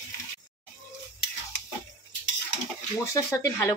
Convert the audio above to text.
মশলার সাথে ভালো।